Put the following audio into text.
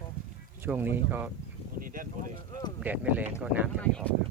ช่วงนี้ก็ แดดไม่แรงก็น้ำจะไม่ออกครับ